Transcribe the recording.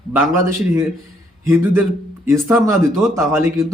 বাংলাদেশের হিন্দুদের স্থান না দিত, তাহলে কিন্তু।